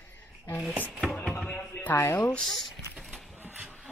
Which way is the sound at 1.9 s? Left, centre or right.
Left.